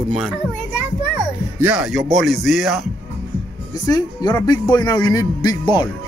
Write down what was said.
Good man. Oh, is that ball? Yeah, your ball is here. You see, you're a big boy now. You need big ball.